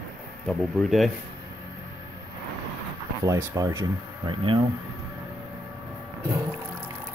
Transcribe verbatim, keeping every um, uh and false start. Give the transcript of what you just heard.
Double brew day. Fly sparging right now.